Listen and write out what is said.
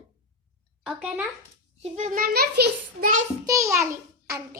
ఓకేనా? ఇప్పుడు మనం ఫిష్ రైస్ చేయాలి అంతే.